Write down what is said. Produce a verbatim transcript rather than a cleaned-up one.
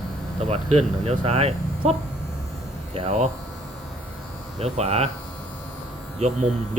ตวัดขึ้นเลี้ยวซ้ายฟบ แถว เลี้ยวขวา ยกมุม